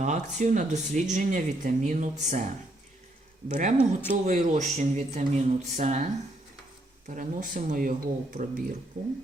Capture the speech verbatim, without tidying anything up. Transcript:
Реакцію на дослідження вітаміну С. Беремо готовий розчин вітаміну С, переносимо його у пробірку.